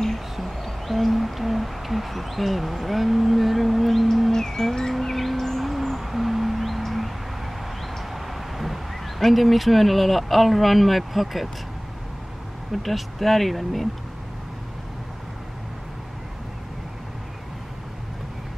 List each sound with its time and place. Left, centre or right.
0.0 s speech: centre
4.3 s music: centre
5.0 s a sound: centre
12.7 s speech: centre